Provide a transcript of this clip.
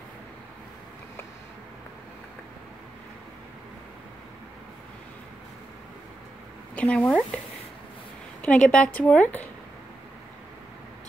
Can I work? Can I get back to work?